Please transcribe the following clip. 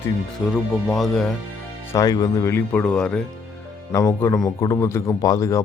சொரூபமாக சாய் வந்து வெளிப்படுவார். நமக்கும் நம்ம குடும்பத்துக்கும் பாதுகாப்பு.